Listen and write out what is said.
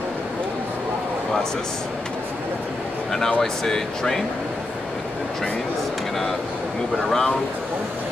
Classes. And now I say train. It trains. I'm gonna move it around.